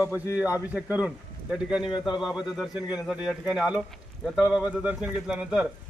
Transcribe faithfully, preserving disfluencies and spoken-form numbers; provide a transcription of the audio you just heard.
पशी अभिषेक करून त्या ठिकाणी वेताळ बाबाचं दर्शन घेण्यासाठी या ठिकाणी आलो. वेताळ बाबाचं दर्शन घेतल्यानंतर.